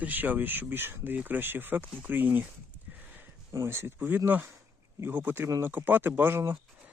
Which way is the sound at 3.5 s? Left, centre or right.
Right.